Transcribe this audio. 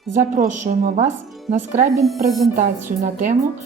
Запрошуємо вас на скрайбінг-презентацію на тему.